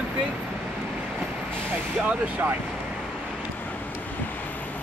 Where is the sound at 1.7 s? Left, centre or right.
Right.